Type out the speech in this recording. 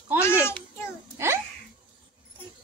कौन ले? हैं?